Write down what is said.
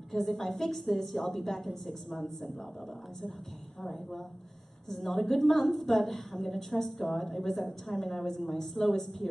Because if I fix this, I'll be back in 6 months and blah, blah, blah. I said, okay, all right, well, this is not a good month, but I'm going to trust God. It was at a time when I was in my slowest period.